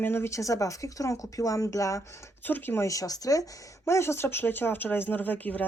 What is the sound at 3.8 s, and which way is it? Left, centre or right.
Speech, left.